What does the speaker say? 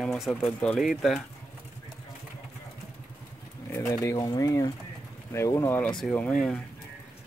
Tenemos esa tortolita. Es del hijo mío, de uno de los hijos míos.